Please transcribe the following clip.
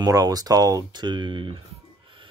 What I was told to